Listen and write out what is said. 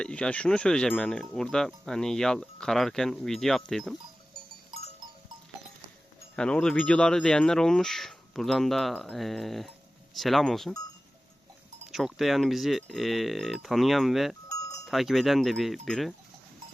Yani şunu söyleyeceğim yani orada hani yal kararken video yaptıydım. Yani orada videolarda diyenler olmuş. Buradan da selam olsun. Çok da yani bizi tanıyan ve takip eden de biri.